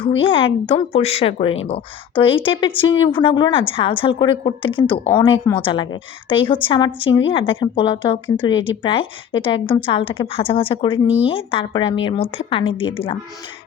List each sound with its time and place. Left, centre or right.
0.2 s speech: left